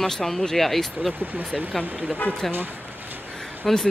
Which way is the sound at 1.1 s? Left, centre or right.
Right.